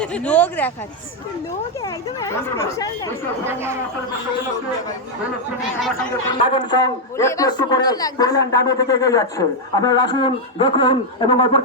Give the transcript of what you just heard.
লোক দেখাচ্ছে। লোক একদম স্পেশাল। একটু একটু করে কল্যাণ ডাবে থেকে এগিয়ে যাচ্ছে। আপনারা আসুন, দেখুন এবং অপর।